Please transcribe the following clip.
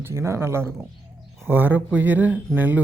வச்சிங்கன்னா நல்லாயிருக்கும். வரப்போகிற நெல்.